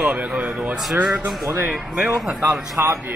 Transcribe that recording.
特别特别多，其实跟国内没有很大的差别。